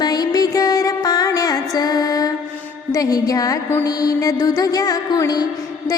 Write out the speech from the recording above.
बाई बिगर पाण्याचं. दही घ्या कुणी न दूध घ्या कुणी.